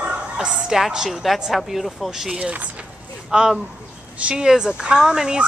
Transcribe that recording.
A statue. That's how beautiful she is. She is a calm and easy.